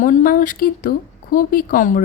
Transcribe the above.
এমন মানুষ কিন্তু খুবই কম।